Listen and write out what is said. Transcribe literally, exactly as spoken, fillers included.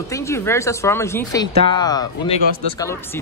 Tem diversas formas de enfeitar o negócio das calopsitas.